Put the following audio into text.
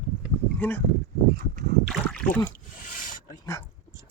Yan na. Oh. Ay na.